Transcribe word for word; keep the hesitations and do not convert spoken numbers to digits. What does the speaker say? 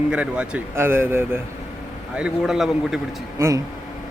ഭയങ്കരമായിട്ട് വാച്ച് ചെയ്യും. അതെ അതെ അതെ. അതിൽ കൂടെയുള്ള പെൺകുട്ടി പിടിച്ച്. ഉം.